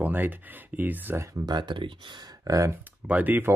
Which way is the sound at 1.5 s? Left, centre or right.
Right.